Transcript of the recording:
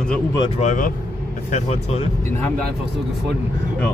Unser Uber-Driver, der fährt heute. Den haben wir einfach so gefunden. Ja.